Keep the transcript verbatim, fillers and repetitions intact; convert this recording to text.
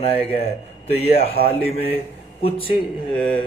बनाया गया है? तो ये हाल ही में कुछ।